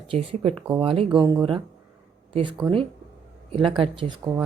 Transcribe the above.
చేసి పెట్టుకోవాలి. గోంగూర తీసుకొని ఇలా కట్ చేసుకోవాలి.